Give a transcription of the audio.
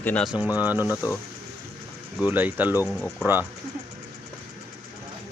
Tinasong mga ano na to. Gulay, talong, okra.